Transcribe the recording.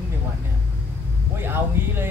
ในวันเนี่ย โอ้ยเอางี้เลย